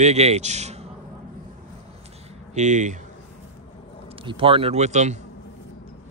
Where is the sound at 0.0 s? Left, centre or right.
Right.